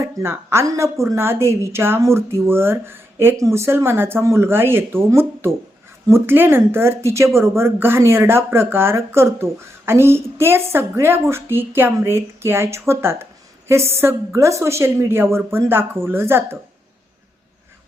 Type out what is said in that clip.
घटना, अन्नपूर्णा देवीच्या मूर्तीवर एक मुसलमानाचा मुलगा येतो, मुततो. मुतल्यानंतर तिच्याबरोबर घाणेरडा प्रकार करतो आणि ते सगळ्या गोष्टी कॅमेरेत कॅच होतात. हे सगळं सोशल मीडियावर पण दाखवलं जातं.